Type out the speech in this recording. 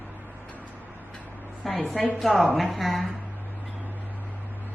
ใส่ไส้กรอกนะคะ